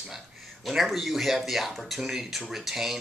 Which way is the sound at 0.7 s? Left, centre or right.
Centre.